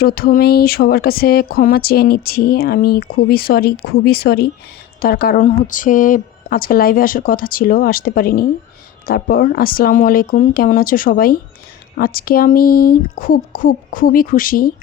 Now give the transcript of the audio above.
প্রথমেই সবার কাছে ক্ষমা চেয়ে নিচ্ছি, আমি খুবই সরি, খুবই সরি। তার কারণ হচ্ছে আজকে লাইভে আসার কথা ছিল, আসতে পারিনি। তারপর আসসালামু আলাইকুম, কেমন আছো সবাই? আজকে আমি খুব খুব খুবই খুশি।